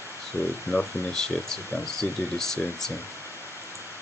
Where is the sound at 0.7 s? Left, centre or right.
Centre.